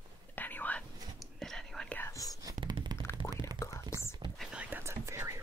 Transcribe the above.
Anyone? Did anyone guess? Queen of Clubs. I feel like that's a very